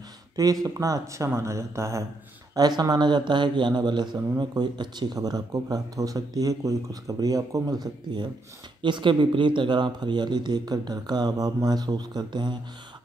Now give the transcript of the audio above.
तो ये सपना अच्छा माना जाता है। ऐसा माना जाता है कि आने वाले समय में कोई अच्छी खबर आपको प्राप्त हो सकती है, कोई खुशखबरी आपको मिल सकती है। इसके विपरीत अगर आप हरियाली देखकर डर का अभाव महसूस करते हैं।